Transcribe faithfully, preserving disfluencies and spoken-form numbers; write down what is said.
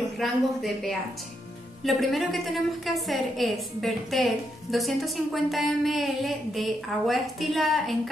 Los rangos de pH. Lo primero que tenemos que hacer es verter doscientos cincuenta mililitros de agua destilada en